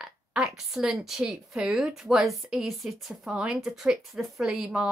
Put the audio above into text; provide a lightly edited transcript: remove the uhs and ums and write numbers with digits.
Excellent cheap food was easy to find. A trip to the flea